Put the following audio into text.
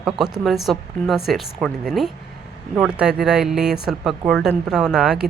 ಕೊತ್ತಂಬರಿ ಸೊಪ್ಪನ್ನ ಸೇರಿಸ್ಕೊಂಡಿದ್ದೀನಿ. ನೋಡ್ತಾ ಇದ್ದೀರಾ, ಇಲ್ಲಿ ಸ್ವಲ್ಪ ಗೋಲ್ಡನ್ ಬ್ರೌನ್ ಆಗಿದೆ.